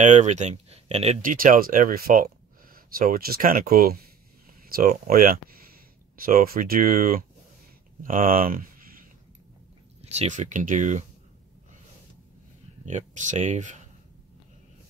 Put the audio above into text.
Everything, and it details every fault, so which is kind of cool. So, oh yeah, so if we do, let's see if we can do, yep, save.